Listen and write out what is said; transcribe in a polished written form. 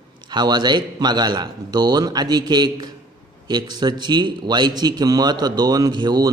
हा वजा एक मागाला, 2 अधिक 1, एक्सची वायची किंमत 2 घेऊन.